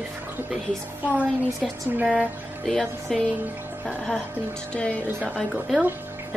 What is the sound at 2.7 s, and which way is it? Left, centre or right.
Speech, centre.